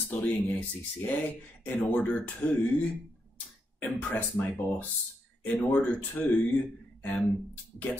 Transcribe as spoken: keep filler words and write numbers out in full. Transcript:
Studying A C C A in order to impress my boss, in order to um, get